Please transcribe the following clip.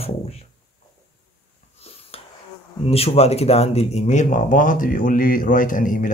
مفعول. نشوف بعد كده عندي الإيميل مع بعض، بيقول لي write an email.